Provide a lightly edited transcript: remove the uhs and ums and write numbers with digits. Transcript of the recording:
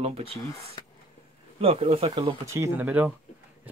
Lump of cheese. Look, it looks like a lump of cheese in the middle.